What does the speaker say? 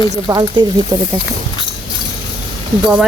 এই যে বালতির ভিতরে দেখেন।